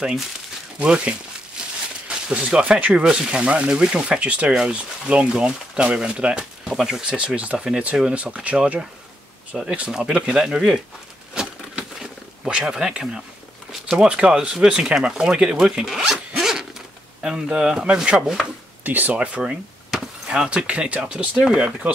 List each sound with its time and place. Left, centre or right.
0.7 s speech: centre
2.0 s a sound: centre
2.8 s speech: right
11.3 s a sound: centre
13.9 s speech: centre
15.6 s zipper: centre
17.2 s speech: centre
18.9 s speech: right
19.9 s speech: centre